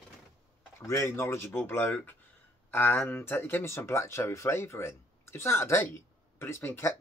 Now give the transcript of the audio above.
Really knowledgeable bloke. And he gave me some black cherry flavouring. It was out of date, but it's been kept.